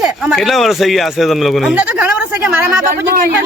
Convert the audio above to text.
કેટલા વર્ષ થઈ ગયા આશરે તમે લોકોને? અમને તો ઘણા વર્ષ થઈ ગયા. મારા મા બાપુજી.